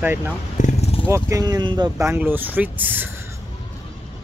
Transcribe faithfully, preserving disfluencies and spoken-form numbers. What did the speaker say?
Right now, walking in the Bangalore streets.